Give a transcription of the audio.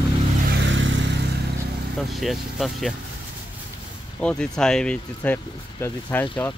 Tao xia, tao xia. Ô thì xài vì thì xài cho thì xài cho.